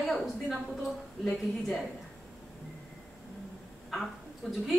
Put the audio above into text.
उस दिन आपको तो लेके ही जाएगा। आप कुछ भी।